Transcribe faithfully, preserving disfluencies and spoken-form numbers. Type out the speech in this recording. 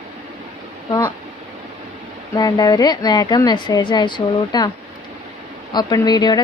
അപ്പോൾ വേണ്ടവർ വേഗം മെസ്സേജ് അയച്ചോളൂ കേട്ടോ. ഓപ്പൺ വീഡിയോയുടെ.